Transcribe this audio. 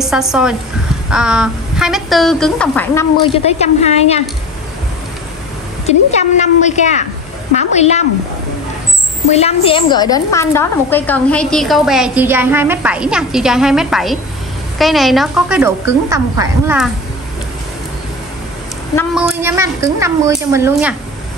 Sason 2m4, cứng tầm khoảng 50 cho tới 120 nha. 950k. Mã 15. 15 thì em gửi đến anh đó là một cây cần hay chi câu bè, chiều dài 2m7 nha, chiều dài 2m7. Cây này nó có cái độ cứng tầm khoảng là 50 nha mấy anh, cứng 50 cho mình luôn nha.